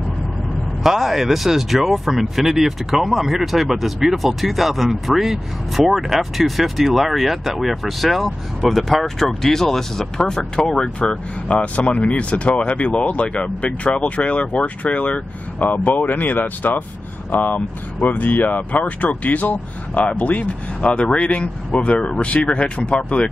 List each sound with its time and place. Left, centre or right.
0.8 s speech: centre; by 23.2 s left